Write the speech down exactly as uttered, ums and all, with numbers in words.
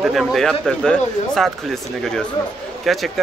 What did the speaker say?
Döneminde yaptırdığı saat kulesini görüyorsunuz. Gerçekten.